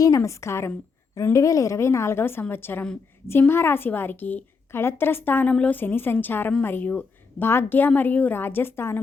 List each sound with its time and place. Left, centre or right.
0.2 s a woman's voice: left